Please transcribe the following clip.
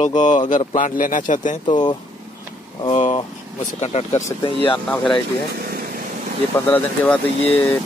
लोग अगर प्लांट लेना चाहते हैं तो मुझसे कांटेक्ट कर सकते हैं। ये अन्ना वैरायटी है। ये 15 दिन के बाद ये।